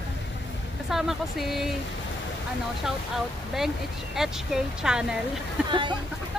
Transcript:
Kasama ko si ano, shout out Beng HK Channel. Hi.